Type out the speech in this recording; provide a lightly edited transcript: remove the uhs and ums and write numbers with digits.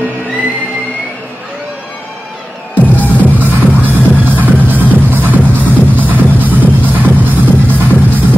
(no speech)